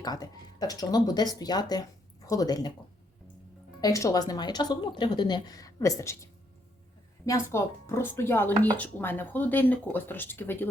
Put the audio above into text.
Так що воно буде стояти в холодильнику. А якщо у вас немає часу, ну 3 години вистачить. М'яско простояло ніч у мене в холодильнику, ось трошечки виділо.